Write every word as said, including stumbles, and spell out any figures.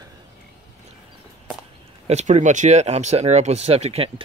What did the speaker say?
That's pretty much it. I'm setting her up with a septic